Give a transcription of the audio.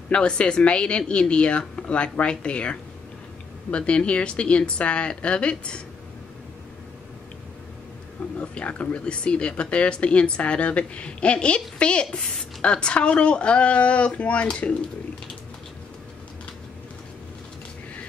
No, it says made in India, like right there. But then here's the inside of it. I don't know if y'all can really see that, but there's the inside of it. And it fits a total of 1, 2, 3.